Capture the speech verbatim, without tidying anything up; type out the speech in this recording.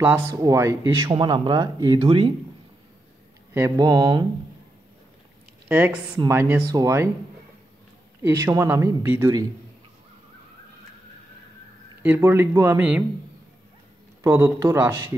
Plus Y এই সমান আমরা এ ধরি এবং x minus Y এই সমান আমি বি ধরি। এরপর লিখব আমি প্রদত্ত রাশি।